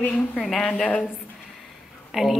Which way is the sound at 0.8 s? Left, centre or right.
Left.